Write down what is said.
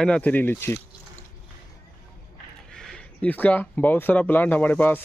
3 लीची। इसका बहुत सारा प्लांट हमारे पास।